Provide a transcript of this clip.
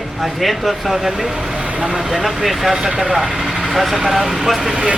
ಆ ಜಯಂತ್ಯೋತ್ಸವದಲ್ಲಿ ನಮ್ಮ ಜನಪ್ರಿಯ ಶಾಸಕರ ಉಪಸ್ಥಿತಿಯಲ್ಲಿ.